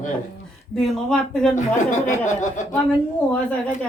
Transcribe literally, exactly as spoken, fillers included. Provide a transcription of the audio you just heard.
ดึงออกมาเตือนหมอจะพูดได้กันเลยว่ามันงูว่าซั่นก็จะ